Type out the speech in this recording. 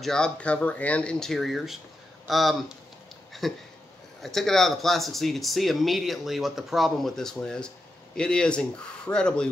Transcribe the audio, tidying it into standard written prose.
Job, cover and interiors. I took it out of the plastic so you could see immediately what the problem with this one is. It is incredibly